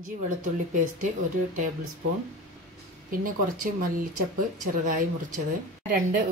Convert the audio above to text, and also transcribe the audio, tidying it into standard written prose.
ഇഞ്ചി വെളുത്തുള്ളി paste 1 table spoon, പിന്നെ കുറച്ച് മല്ലിച്ചപ്പ് ചെറുതായി മുറിച്ചത്, 2.